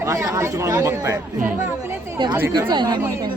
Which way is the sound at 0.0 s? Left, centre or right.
Right.